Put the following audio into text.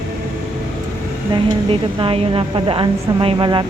Dahil dito tayo napadaan sa may malapit.